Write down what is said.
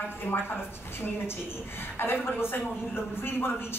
my kind of community, and everybody was saying, oh, you know, we really want to reach